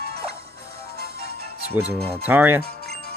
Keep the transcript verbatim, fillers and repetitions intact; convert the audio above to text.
Switch with Altaria.